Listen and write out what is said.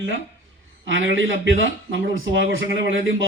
ആനകളുടെ ഈ ലഭ്യത നമ്മുടെ ഉത്സവാഘോഷങ്ങളെ വളരെയധികം.